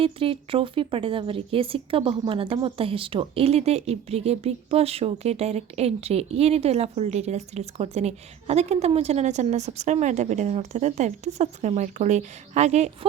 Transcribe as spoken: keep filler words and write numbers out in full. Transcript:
Three trophy ಪಡೆದವರಿಗೆ ಸಿಕ್ಕ ಬಹುಮಾನದ ಮೊತ್ತ ಎಷ್ಟು? ಇಲ್ಲಿದೆ ಇಬ್ಬರಿಗೆ ಬಿಗ್ ಬಾಸ್ ಶೋಗೆ ಡೈರೆಕ್ಟ್ ಎಂಟ್ರಿ. ಏನಿದು ಎಲ್ಲ ಫುಲ್ ಡೀಟೇಲ್ಸ್ ತಿಳಿಸ್ಕೊಡ್ತೀನಿ. ಅದಕ್ಕಿಂತ ಮುಂಚೆ ನನ್ನ ಚಾನಲ್ ಸಬ್ಸ್ಕ್ರೈಬ್ ಮಾಡದೆ ವಿಡಿಯೋ ನೋಡ್ತಾ ಇದ್ದರೆ ದಯವಿಟ್ಟು ಸಬ್ಸ್ಕ್ರೈಬ್ ಮಾಡ್ಕೊಳ್ಳಿ. ಹಾಗೆ.